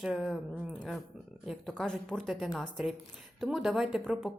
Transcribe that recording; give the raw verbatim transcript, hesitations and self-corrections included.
е, м, е, як то кажуть, портити настрій. Тому давайте про.